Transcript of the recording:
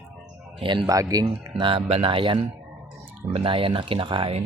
Ayan, baging na banayan. Yung banayan na kinakain.